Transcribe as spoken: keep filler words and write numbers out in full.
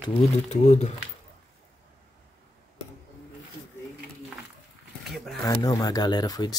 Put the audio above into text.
Tudo, tudo. Ah, não, mas a galera foi.